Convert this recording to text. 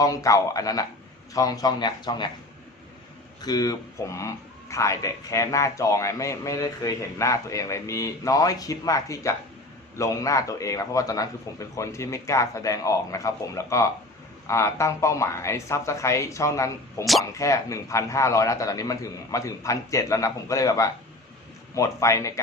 องเก่าอันนั้นอะช่องเนี้ย คือผมถ่ายแต่แค่หน้าจอไงไม่ได้เคยเห็นหน้าตัวเองเลยมีน้อยคลิปมากที่จะ ลงหน้าตัวเองนะเพราะว่าตอนนั้นคือผมเป็นคนที่ไม่กล้าแสดงออกนะครับผมแล้วก็ ตั้งเป้าหมาย subscribe ช่องนั้นผมหวังแค่ 1,500 นะแต่ตอนนี้มันมาถึง 1,700แล้วนะผมก็เลยแบบว่า หมดไฟใน